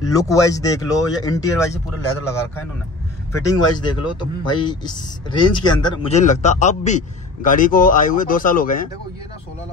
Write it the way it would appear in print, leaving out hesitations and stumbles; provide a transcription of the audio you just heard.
Look wise देख लो या interior wise पूरा लेदर लगा रखा है इन्होंने, फिटिंग वाइज देख लो तो भाई इस रेंज के अंदर मुझे नहीं लगता अब भी गाड़ी को आए हुए 2 साल हो गए हैं। देखो ये ना 16।